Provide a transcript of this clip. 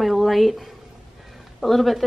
My light a little bit.